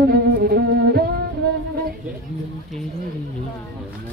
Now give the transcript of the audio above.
(no speech)